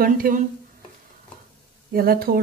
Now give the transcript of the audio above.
ठेवून याला थोडं.